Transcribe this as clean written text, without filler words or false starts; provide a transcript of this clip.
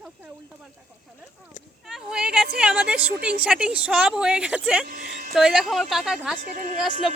উল্টো পাল্টা কথা না। হয়ে গেছে আমাদের শুটিং শাটিং সব হয়ে গেছে। তো এই দেখো আমার কাকা ঘাস কেটে নিয়ে আসলো।